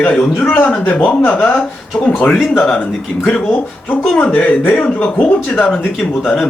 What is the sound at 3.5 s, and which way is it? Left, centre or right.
A man's voice, left.